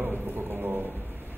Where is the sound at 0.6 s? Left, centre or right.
Right.